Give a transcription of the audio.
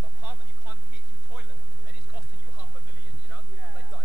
Apartment you can't fit your toilet, and it's costing you half a million, you know? Yeah. Like,